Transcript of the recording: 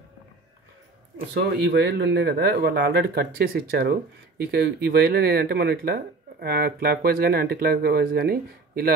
So ఈ వైర్లు ఉన్నాయి కదా, వాళ్ళు ఆల్రెడీ కట్ చేసి ఇచ్చారు. ఇక ఈ వైర్లు ఏంటంటే మనం ఇట్లా క్లాక్ వైజ్ కానీ anti clock wise కానీ ఇలా.